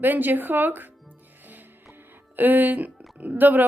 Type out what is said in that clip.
Będzie Hawk. Dobra.